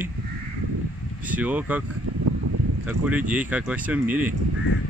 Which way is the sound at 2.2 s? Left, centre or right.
Right.